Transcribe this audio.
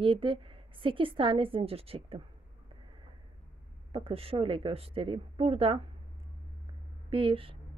7, 8 tane zincir çektim. Bakın şöyle göstereyim. Burada 1,